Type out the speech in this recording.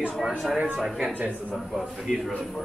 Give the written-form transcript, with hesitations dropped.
He's farsighted, so I can't taste this up close, but he's really far.